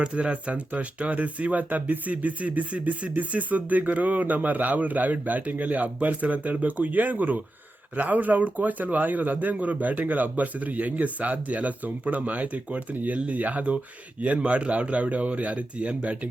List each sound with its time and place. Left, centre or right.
0.0 s speech: centre